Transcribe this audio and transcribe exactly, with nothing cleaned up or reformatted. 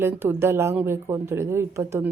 Length ಉದ್ದ long ಬೇಕು ಅಂತ ಹೇಳಿದ್ರು ಇಪ್ಪತ್ತೊಂದು.